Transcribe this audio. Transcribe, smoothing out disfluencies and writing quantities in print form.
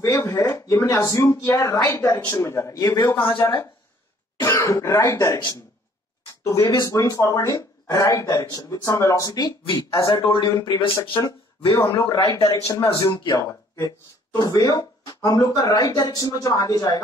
Wave है, ये मैंने अज्यूम किया है राइट डायरेक्शन में जा रहा है। ये वेव कहां जा रहा है? राइट डायरेक्शन में। तो wave is going forward in right direction with some velocity v. As I told you in previous section, wave हम लोग राइट डायरेक्शन में अज्यूम किया हुआ है। तो वेव हम लोग का राइट डायरेक्शन में जब आगे जाएगा।